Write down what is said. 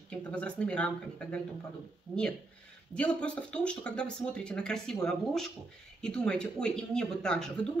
Какими-то возрастными рамками и так далее и тому подобное. Нет. Дело просто в том, что когда вы смотрите на красивую обложку и думаете: ой, и мне бы так же, вы думаете,